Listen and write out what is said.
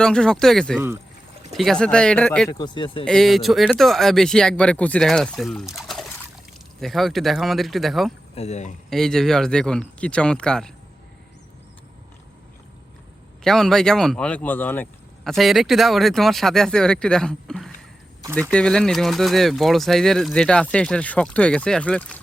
অংশ শক্ত হয়ে গেছে। ঠিক আছে, তাই এটার পাশে কচি আছে। এটা তো বেশি একবারে কচি দেখা যাচ্ছে। দেখাও একটু, দেখাও আমাদের একটু দেখাও। এই যে। এই যে ভিউয়ার্স দেখুন কি চমৎকার। কেমন ভাই, কেমন? অনেক মজা, অনেক। আচ্ছা এর একটু দাও, ওরে তোমার সাথে আছে, ওর একটু দাও। দেখতে পেলেন ইতিমধ্যে যে বড় সাইজের যেটা আছে সেটা শক্ত হয়ে গেছে আসলে।